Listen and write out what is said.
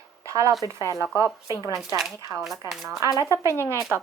ถ้าเราเป็นแฟนเราก็เป็นกำลังใจให้เขาแล้วกันเนาะอ่ะแล้วจะเป็นยังไงต่อ